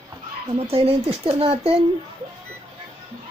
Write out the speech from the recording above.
Namatay na yung tester natin.